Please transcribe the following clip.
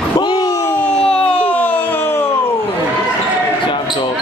Boom! Champ.